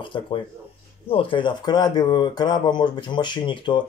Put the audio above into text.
Такой. Ну вот когда в крабе, краба, может быть, в машине кто.